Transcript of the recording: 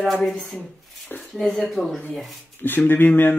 Beraber bitsin, lezzetli olur diye. Şimdi bilmeyenler